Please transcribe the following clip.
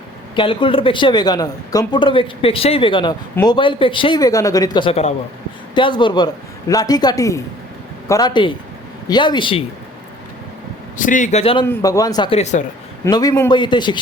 कॅल्क्युलेटरपेक्षा वेगानं, कम्प्युटरपेक्षाही वेगानं, मोबाईलपेक्षाही वेगानं गणित कसं करावं. त्याचबरोबर लाठीकाठी, कराटे याविषयी श्री गजानन भगवान साखरे सर, नवी मुंबई येथे शिक्षक.